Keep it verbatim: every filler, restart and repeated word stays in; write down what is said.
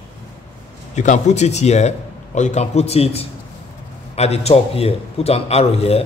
You can put it here, or you can put it at the top here. Put an arrow here.